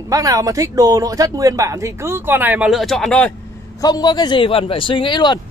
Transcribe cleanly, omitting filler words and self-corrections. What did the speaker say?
Bác nào mà thích đồ nội thất nguyên bản thì cứ con này mà lựa chọn thôi, không có cái gì cần phải suy nghĩ luôn.